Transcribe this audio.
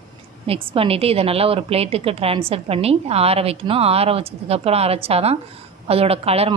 Mix பண்ணிவிட்டு இதை நல்லா ஒரு பிளேட்டுக்கு ட்ரான்ஸ்ஃபர் பண்ணி ஆற வைக்கணும். ஆற வச்சதுக்கப்புறம் அரைச்சாதான் அதோட கலர்.